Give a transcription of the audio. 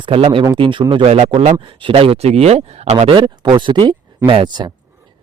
খেললাম এবং 3-0 জয়লাভ করলাম। সেটাই হচ্ছে গিয়ে আমাদের প্রস্তুতি ম্যাচ।